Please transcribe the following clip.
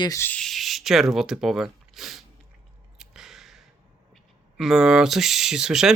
Ścierwo typowe. Coś słyszałem.